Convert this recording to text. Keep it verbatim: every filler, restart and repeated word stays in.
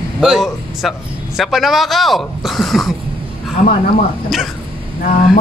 Mau, siapa nama kau? Nama, nama. Siapa? Nama.